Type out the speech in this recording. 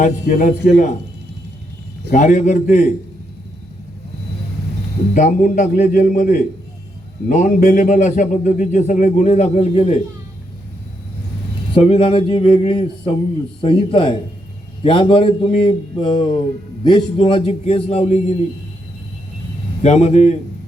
आज केलाच केला, कार्यकर्ते डांबून टाकले जेलमध्ये, नॉन बेलेबल अशा पद्धतीचे सगळे गुन्हे दाखल केले. संविधानाची वेगळी संहिता आहे, त्याद्वारे तुम्ही देशद्रोहाची केस लावली गेली. त्यामध्ये.